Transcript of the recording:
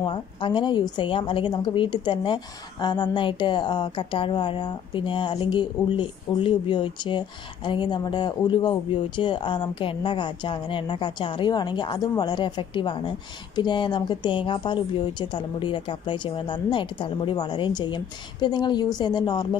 അങ്ങനെ യൂസ് ചെയ്യാം. അല്ലെങ്കിൽ നമുക്ക് വീട്ടിൽ തന്നെ നന്നായിട്ട് കറ്റാർവാഴ, പിന്നെ അല്ലെങ്കിൽ ഉള്ളി ഉപയോഗിച്ച്, അല്ലെങ്കിൽ നമ്മുടെ ഉലുവ ഉപയോഗിച്ച് നമുക്ക് എണ്ണ കാച്ചാം. അങ്ങനെ എണ്ണ കാച്ചാൻ അറിയുവാണെങ്കിൽ അതും വളരെ എഫക്റ്റീവാണ്. പിന്നെ നമുക്ക് തേങ്ങാപ്പാൽ ഉപയോഗിച്ച് തലമുടിയിലൊക്കെ അപ്ലൈ ചെയ്യുമ്പോൾ നന്നായിട്ട് തലമുടി വളരുകയും ചെയ്യും. പിന്നെ നിങ്ങൾ യൂസ് ചെയ്യുന്ന നോർമൽ